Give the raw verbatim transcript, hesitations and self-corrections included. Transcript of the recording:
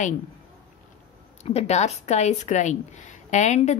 The dark sky is crying and.